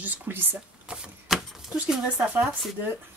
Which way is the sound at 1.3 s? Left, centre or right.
Centre.